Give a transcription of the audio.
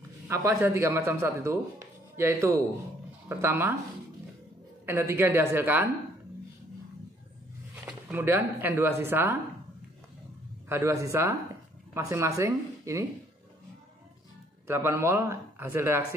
Apa aja tiga macam zat itu? Yaitu pertama, NH3 yang dihasilkan, kemudian N2 sisa, H2 sisa, masing-masing ini 8 mol hasil reaksi.